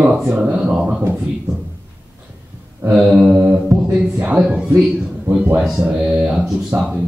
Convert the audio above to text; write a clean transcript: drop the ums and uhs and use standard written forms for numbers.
Violazione della norma, conflitto. Potenziale conflitto, che poi può essere aggiustato in